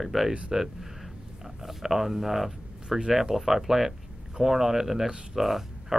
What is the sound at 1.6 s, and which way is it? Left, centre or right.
Speech, centre.